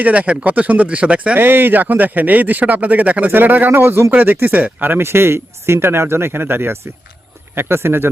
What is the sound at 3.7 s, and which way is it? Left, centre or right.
Speech, right.